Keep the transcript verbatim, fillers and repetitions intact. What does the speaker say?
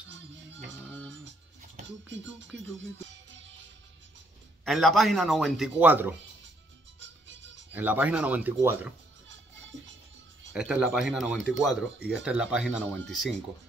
En la página noventa y cuatro, en la página noventa y cuatro, esta es la página noventa y cuatro y esta es la página noventa y cinco.